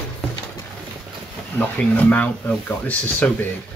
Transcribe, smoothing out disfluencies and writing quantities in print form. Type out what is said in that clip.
Knocking the mount. Oh god, this is so big.